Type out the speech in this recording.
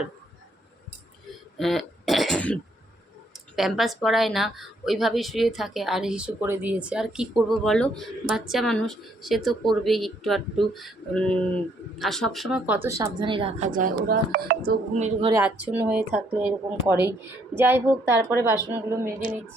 Pampers পরায় না, ওইভাবেই শুয়ে থাকে আর হিসু করে দিয়েছে। আর কি করবো বলো, বাচ্চা মানুষ, সে তো করবেই একটু আধটু। আর সবসময় কত সাবধানে রাখা যায়, ওরা তো ঘুমের ঘরে আচ্ছন্ন হয়ে থাকলে এরকম করেই। যাই হোক, তারপরে বাসনগুলো মেজে নিচ্ছি।